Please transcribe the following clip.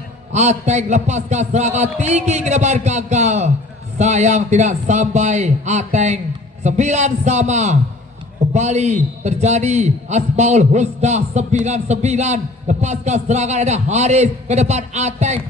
Ateng lepaskan serangan tinggi ke depan, gagal. Sayang tidak sampai Ateng. 9 sama. Kembali terjadi Asmaul Husna 9-9. Lepaskan serangan, ada Haris ke depan Ateng.